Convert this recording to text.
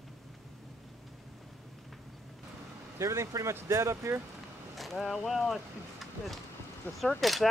Is everything pretty much dead up here? Well, the circuit's